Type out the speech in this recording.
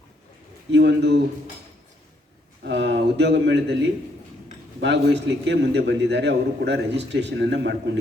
ಈ ಒಂದು ಉದ್ಯೋಗ ಮೇಳದಲ್ಲಿ ಭಾಗವಹಿಸಲಿಕ್ಕೆ ಮುಂದೆ ಬಂದಿದ್ದಾರೆ. ಅವರು ಕೂಡ ರಿಜಿಸ್ಟ್ರೇಷನನ್ನು ಮಾಡಿಕೊಂಡಿದ್ದಾರೆ.